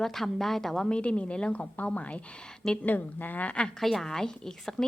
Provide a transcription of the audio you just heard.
ว่าทำได้แต่ว่าไม่ได้มีในเรื่องของเป้าหมายนิดหนึ่งนะอ่ะขยายอีกสักนิด